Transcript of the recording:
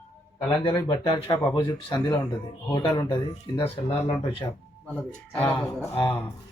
Kalanjali బట్టాల shop opposite సంధిలో ఉంటుంది. Hotel ఉంటుంది, కింద సెల్లార్లో ఉంటుంది షాప్. మనది.